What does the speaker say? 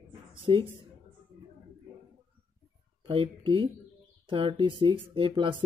6 50 36 a plus.